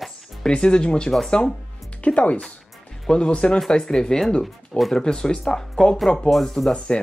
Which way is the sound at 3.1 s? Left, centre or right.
Left.